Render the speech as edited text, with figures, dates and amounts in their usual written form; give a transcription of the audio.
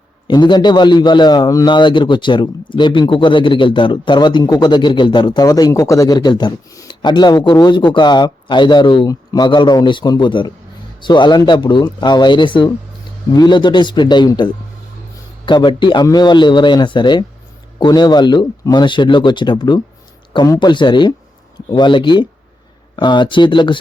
ఎందుకంటే వాళ్ళు ఇవాళ నా దగ్గరికి వచ్చారు, రేపు ఇంకొక దగ్గరికి వెళ్తారు, తర్వాత ఇంకొక దగ్గరికి వెళ్తారు, తర్వాత ఇంకొక దగ్గరికి వెళ్తారు. అట్లా ఒక రోజుకు ఒక 5-6 మగాలు రౌండ్ వేసుకొని పోతారు. సో అలాంటప్పుడు ఆ వైరస్ వీళ్ళతోటే స్ప్రెడ్ అయి ఉంటుంది. కాబట్టి అమ్మే వాళ్ళు ఎవరైనా సరే కొనేవాళ్ళు మన షెడ్లోకి వచ్చేటప్పుడు కంపల్సరీ వాళ్ళకి చేతులకు.